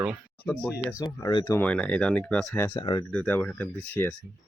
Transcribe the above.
আৰু তাত বহি আছোঁ আৰু এইটো মইনা, এই তাৰমানে কিবা চাই আছে আৰু এইটো দেউতাই বঢ়িয়াকৈ বিচি আছে।